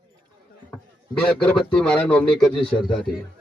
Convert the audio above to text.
બે અગરબત્તી મારા નોમની કરજે શ્રદ્ધાથી.